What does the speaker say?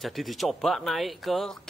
Jadi dicoba naik ke